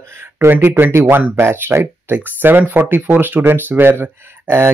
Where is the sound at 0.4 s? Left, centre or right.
Right.